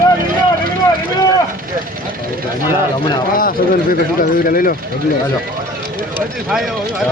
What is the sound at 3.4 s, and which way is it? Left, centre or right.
Speech, left.